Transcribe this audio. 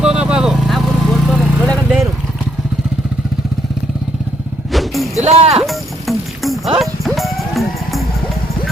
તો ના પાછો. ના બોલું, બોલતો નહીં. બોલે કે બેરું. દિલા. હા.